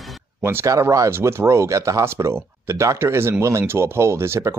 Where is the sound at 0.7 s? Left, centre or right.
Right.